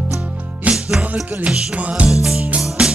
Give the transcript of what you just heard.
И только лишь мать.